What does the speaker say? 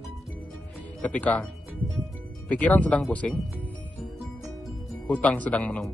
Ketika pikiran sedang pusing, hutang sedang menumpuk.